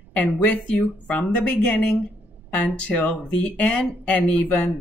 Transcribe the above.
and with you from the beginning until the end, and even